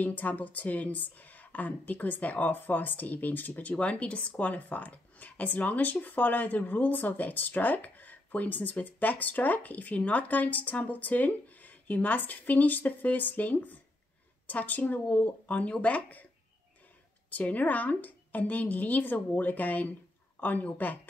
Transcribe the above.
Tumble turns because they are faster eventually, but you won't be disqualified. As long as you follow the rules of that stroke. For instance, with backstroke, if you're not going to tumble turn, you must finish the first length, touching the wall on your back, turn around, and then leave the wall again on your back.